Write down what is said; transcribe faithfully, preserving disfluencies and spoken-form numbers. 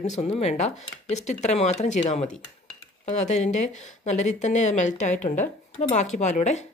ഒന്നും വേണ്ട, ജസ്റ്റ് ഇത്ര മാത്രം ചെയ്താൽ മതി. അപ്പോൾ അതതിന്റെ നല്ല രീതിയിൽ തന്നെ മെൽറ്റായിട്ടുണ്ട്. അപ്പോൾ ബാക്കി പാലൂടെ.